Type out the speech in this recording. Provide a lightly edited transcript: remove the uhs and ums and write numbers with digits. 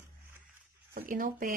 Pag inopen,